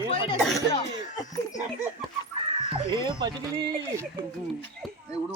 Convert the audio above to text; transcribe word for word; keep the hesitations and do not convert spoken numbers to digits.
போயிடு சீக்கிரம். ஏ பச்சைக்கிளி. ஏய், விடு.